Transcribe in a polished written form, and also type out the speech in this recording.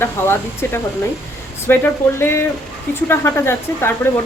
হাওয়া দিচ্ছে, এটা ঘটনাই। সোয়েটার পরলে কিছুটা হাঁটা যাচ্ছে, তারপরে।